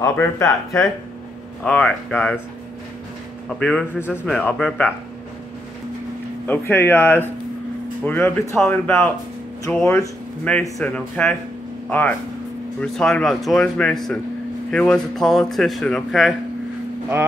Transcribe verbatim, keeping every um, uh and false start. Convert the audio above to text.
I'll be right back, okay? Alright, guys. I'll be with you just a minute. I'll be right back. Okay, guys. We're gonna be talking about George Mason, okay? Alright. We're talking about George Mason. He was a politician, okay? Uh,